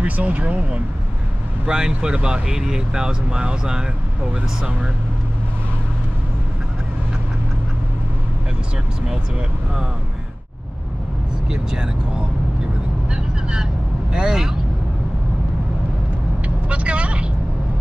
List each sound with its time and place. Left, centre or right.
0.0 s speech: right
1.7 s speech: right
11.4 s speech: centre
13.1 s vehicle: centre
14.1 s speech: centre
16.4 s vehicle: right